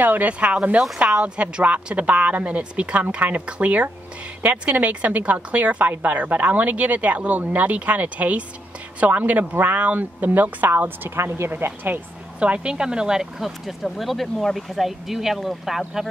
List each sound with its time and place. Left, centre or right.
0.0 s speech: right
0.3 s a woman's voice: right
10.8 s a woman's voice: right
12.4 s speech: right
13.4 s speech: centre